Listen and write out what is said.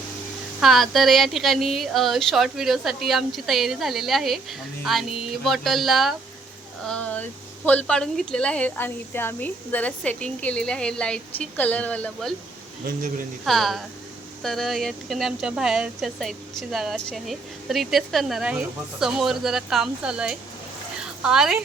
हा, तर या ठिकाणी शॉर्ट व्हिडिओसाठी आमची तयारी झालेली आहे आणि बॉटलला होल पाडून घेतलेला आहे आणि इथे आम्ही जरा सेटिंग केलेली आहे लाईटची, कलरवाला बल्ब. रंगबिरंगी. हा, तर या ठिकाणी आमच्या बाहेरच्या साईडची जागा अशी आहे, तर इथेच करणार आहे. समोर जरा काम चालू आहे. अरे.